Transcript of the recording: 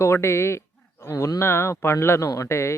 ఇంకొకటి ఉన్న పండ్లను అంటే.